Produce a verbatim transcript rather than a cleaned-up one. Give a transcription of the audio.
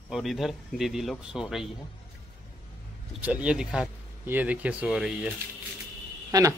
और इधर दीदी लोग सो रही है। तो चलिए दिखा, ये देखिए सो रही है, है ना।